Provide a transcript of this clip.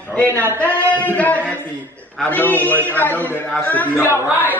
And I think I just I know that I should be all right.